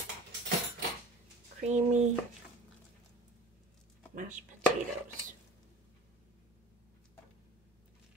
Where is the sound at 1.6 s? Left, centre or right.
Right.